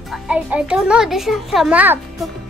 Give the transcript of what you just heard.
I don't know. This is a map.